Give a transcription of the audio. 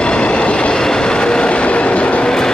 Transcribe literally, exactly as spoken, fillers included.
(no speech)